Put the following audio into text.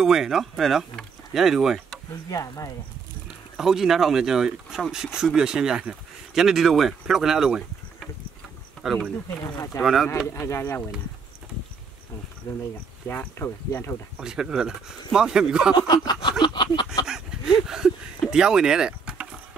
ဝင်နော်ဟုတ်တယ်နော်ရနေဒီဝင် မပြမိုက် အဟုတ်ကြီးနားထောင်မယ်ကျွန်တော်ရှောက်ရှူပြီးတော့ရှင်းပြတယ်ကျန်တဲ့ဒီလိုဝင်ဖျောက်ခနဲအဲ့လိုဝင်အဲ့လိုဝင် ဒီမှာနော် အားကြရဝင်တာဟုတ်လုံးလေးကပြန်ထုတ်တယ်ပြန်ထုတ်တာ ဟိုဒီတော့လားမောင်းပြန်ပြီကွာဒီကဝင်နေတဲ့။